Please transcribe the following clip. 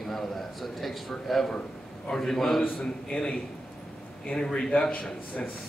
Out of that, so it takes forever. Are you noticing any reduction since